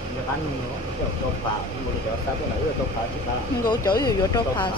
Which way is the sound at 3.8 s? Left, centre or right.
Centre.